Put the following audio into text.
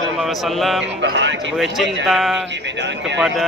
SAW, sebagai cinta kepada